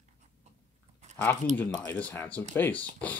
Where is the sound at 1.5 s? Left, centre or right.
Centre.